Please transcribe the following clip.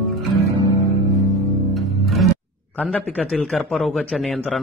कांदा पिकातील करपा रोगाच्या नियंत्रण.